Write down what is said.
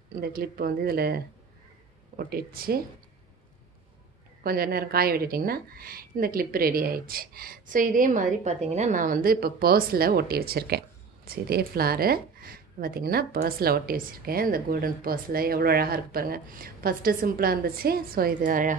இந்த கிளிப்பு வந்து இதில் ஒட்டிடுச்சு. கொஞ்சம் நேரம் காய விட்டுட்டிங்கன்னா இந்த கிளிப்பு ரெடி ஆயிடுச்சு. ஸோ இதே மாதிரி பார்த்திங்கன்னா நான் வந்து இப்போ பர்ஸில் ஒட்டி வச்சுருக்கேன். ஸோ இதே ஃப்ளாரு பார்த்திங்கன்னா பர்ஸில் ஒட்டி வச்சுருக்கேன். இந்த கோல்டன் பர்ஸில் எவ்வளோ அழகாக இருக்குது பாருங்கள். ஃபஸ்ட்டு சிம்பிளாக இருந்துச்சு. ஸோ இது அழகாக.